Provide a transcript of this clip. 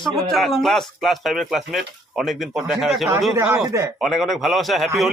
Class 5-এর classmate, অনেকদিন পর দেখা হয়েছে বন্ধু। অনেক অনেক ভালোবাসা, হ্যাপি।